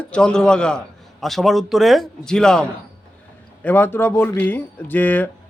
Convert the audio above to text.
চন্দ্রভাগা, আর সবার উত্তরে ঝিলাম। এবার তোরা বলবি যে